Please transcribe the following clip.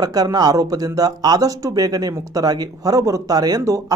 ಪ್ರಕರಣ ಆರೋಪದಿಂದ ಆದಷ್ಟು ಬೇಗನೆ ಮುಕ್ತರಾಗಿ ಹೊರಬರುತ್ತಾರೆ ಎಂದು.